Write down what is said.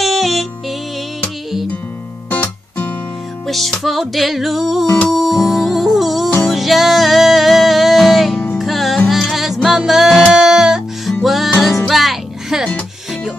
Wishful delusion, 'cause mama was right. You're